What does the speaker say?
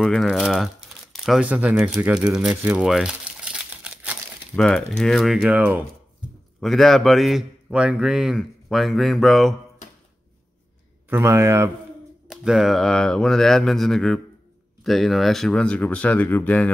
We're gonna probably sometime next week I'll do the next giveaway. But here we go. Look at that, buddy. White and green. White and green, bro. For my one of the admins in the group that, you know, actually runs the group or started the group, Daniel.